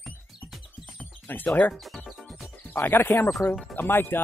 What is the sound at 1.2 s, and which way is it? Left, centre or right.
Speech, left.